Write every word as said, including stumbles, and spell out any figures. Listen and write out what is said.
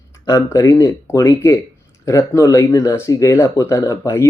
આમ કરીને કોણિકે રત્નો લઈને નાસી ગયેલા પોતાના ભાઈઓ.